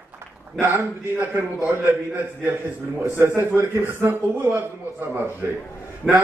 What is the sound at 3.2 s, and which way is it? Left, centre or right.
A man's voice, right.